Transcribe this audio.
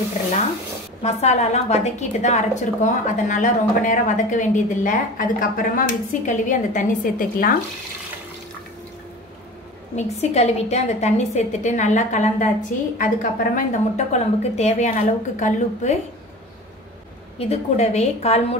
விட்டுறலாம். மசாலாலாம் வதக்கிட்டு தான் அரைச்சிருக்கோம், அதனால் ரொம்ப நேரம் வதக்க வேண்டியதில்லை. அதுக்கப்புறமா மிக்சி கழுவி அந்த தண்ணி சேர்த்துக்கலாம். மிக்சி கழுவிட்டு அந்த தண்ணி சேர்த்துட்டு நல்லா கலந்தாச்சு. அதுக்கப்புறமா இந்த முட்டை குழம்புக்கு தேவையான அளவுக்கு கல்லுப்பு, இது கூடவே கால் மூடி.